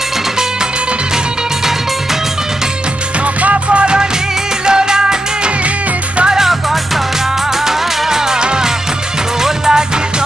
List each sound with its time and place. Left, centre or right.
3.4 s music: right
7.6 s music: centre
9.4 s music: right